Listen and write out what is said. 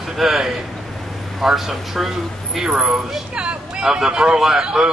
Today are some true heroes of the pro-life movement.